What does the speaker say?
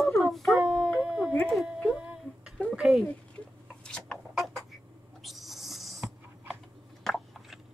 Welcome back. Okay.